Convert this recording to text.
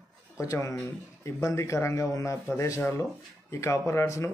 కొంచెం ఇబ్బందికరంగా ఉన్న ప్రదేశాల్లో ఈ కాపర్ రాడ్స్ను.